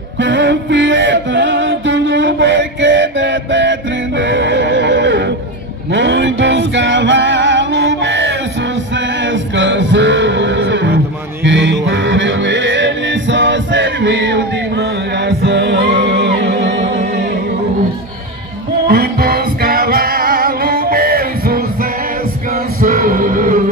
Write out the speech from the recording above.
Confiei tanto no boi que Dedé treinou. Muitos cavalos, boi sucesso cansou. Quem correu ele só serviu de mangação. Muitos cavalos, boi sucesso cansou.